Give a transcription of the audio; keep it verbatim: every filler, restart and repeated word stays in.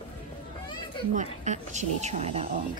I might actually try that on.